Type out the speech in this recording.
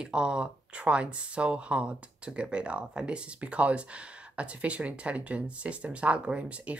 are trying so hard to get rid of. And this is because artificial intelligence systems, algorithms, if